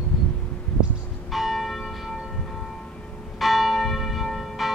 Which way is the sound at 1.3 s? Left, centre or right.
Centre.